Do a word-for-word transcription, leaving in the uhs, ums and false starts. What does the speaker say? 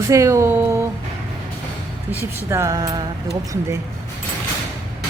드세요. 드십시다. 배고픈데.